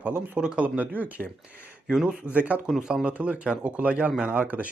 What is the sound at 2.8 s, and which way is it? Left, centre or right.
Speech, centre.